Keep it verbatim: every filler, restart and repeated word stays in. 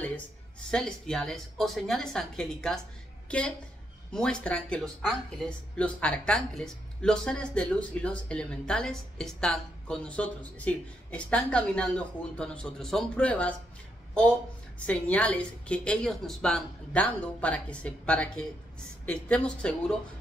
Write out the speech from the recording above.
Celestiales o señales angélicas que muestran que los ángeles, los arcángeles, los seres de luz y los elementales están con nosotros, es decir, están caminando junto a nosotros. Son pruebas o señales que ellos nos van dando para que, se, para que estemos seguros.